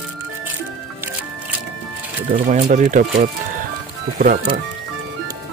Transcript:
Udah lumayan tadi dapat beberapa.